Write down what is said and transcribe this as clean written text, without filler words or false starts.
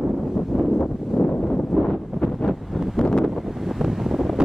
(no speech)